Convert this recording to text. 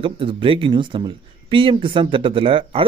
இது breaking news Tamil. PM Kisan திட்டத்தில்.